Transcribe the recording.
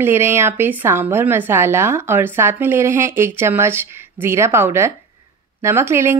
ले रहे हैं यहाँ पे सांभर मसाला और साथ में ले रहे हैं 1 चम्मच ज़ीरा पाउडर। नमक ले लेंगे।